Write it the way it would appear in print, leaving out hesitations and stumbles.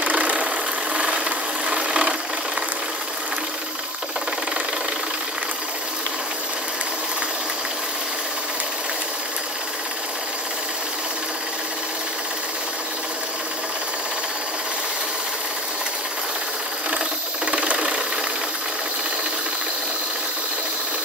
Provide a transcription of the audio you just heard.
(no speech)